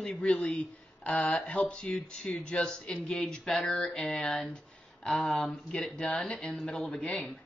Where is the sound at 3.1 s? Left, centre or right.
Centre.